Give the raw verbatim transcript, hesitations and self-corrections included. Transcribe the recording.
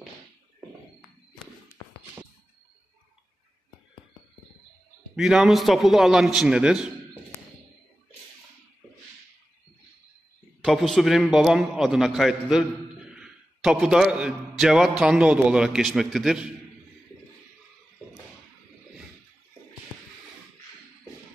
Binamız tapulu alan içindedir. Tapusu benim babam adına kayıtlıdır. Tapuda Cevat Tandoğdu olarak geçmektedir.